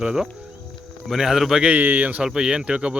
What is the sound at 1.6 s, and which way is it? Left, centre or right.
Speech, right.